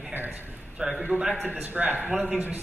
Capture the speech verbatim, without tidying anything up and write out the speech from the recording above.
Parents. Sorry, if we go back to this graph, one of the things we